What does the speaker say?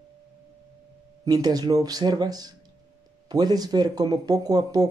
Mientras lo observas, puedes ver cómo poco a poco